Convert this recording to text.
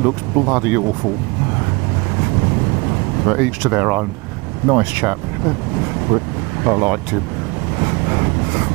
Looks bloody awful. But each to their own. Nice chap. I liked him.